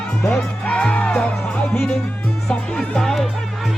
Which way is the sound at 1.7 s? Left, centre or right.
Left.